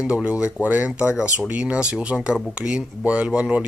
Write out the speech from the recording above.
WD-40, gasolina. Si usan Carbuclin, vuélvanlo a